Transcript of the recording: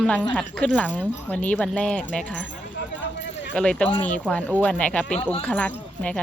ำลังหัดขึ้นหลังวันนี้วันแรกนะคะ ก็เลยต้องมีควานอ้วนนะคะ เป็นองครักษ์นะคะ